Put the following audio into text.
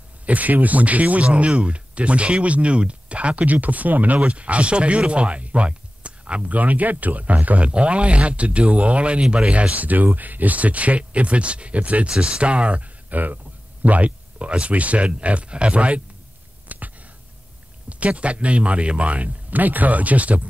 If she was When she was nude, how could you perform? In other words, she's so beautiful. Why. Right. I'm going to get to it. All right, go ahead. All I had to do, all anybody has to do, is to check if it's a star, right? As we said, F, right? Get that name out of your mind. Make her just a